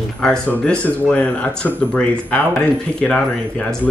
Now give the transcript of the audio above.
All right, so this is when I took the braids out. I didn't pick it out or anything. I just